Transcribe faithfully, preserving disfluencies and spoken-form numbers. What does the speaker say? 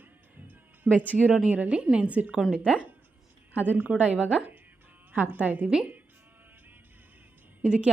ಬೆಚ್ಚಗಿರೋ ನೀರಲ್ಲಿ ನೆನೆಸಿಟ್ಕೊಂಡಿದ್ದೆ, ಅದನ್ನು ಕೂಡ ಇವಾಗ ಹಾಕ್ತಾಯಿದ್ದೀವಿ. ಇದಕ್ಕೆ.